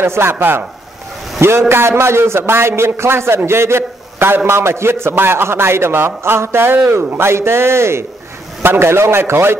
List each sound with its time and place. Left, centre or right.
0.0 s a man's voice: right